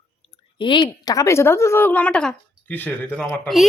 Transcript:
এই টাকা পেয়েছো? দাও তো দাও, ওগুলো আমার টাকা। কিসের? এটা তো আমার টাকা।